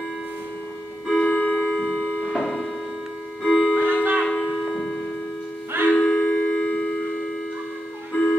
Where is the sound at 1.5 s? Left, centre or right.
Centre.